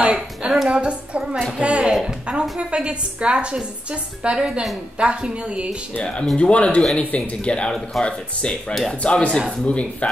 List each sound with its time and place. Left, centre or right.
0.0 s a sound: centre
0.7 s a woman's voice: right
6.3 s speech: left